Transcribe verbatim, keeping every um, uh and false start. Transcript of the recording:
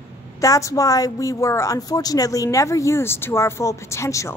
That's why we were unfortunately never used to our full potential.